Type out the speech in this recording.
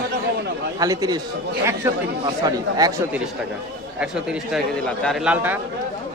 খালি 30? 130। সরি, 130 টাকা। 130 টাকা কেজি লাল। আর এই লালটা?